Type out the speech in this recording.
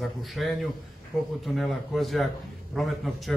Zagušenju, poput tunela Kozjak, prometnog čepa.